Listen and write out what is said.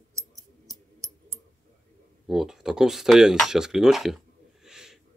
Вот, в таком состоянии сейчас клиночки.